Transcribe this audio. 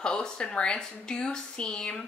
Posts and rants do seem